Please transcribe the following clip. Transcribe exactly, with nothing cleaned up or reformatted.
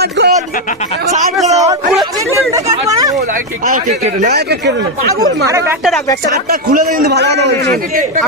Shirt খোল। আরে cake কেটে না, কেক কেটে না। আরে ব্যাগটা রাখ, ব্যাগটা শার্টটা খুলে দে কিন্তু ভালো হবে।